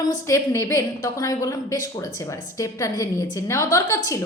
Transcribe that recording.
Step নেবেন, তখন আমি বললাম বেশ করেছে, এবার স্টেপটা নিজে নিয়েছে, নেওয়া দরকার ছিল।